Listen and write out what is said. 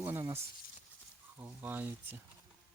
Вона у нас ховається.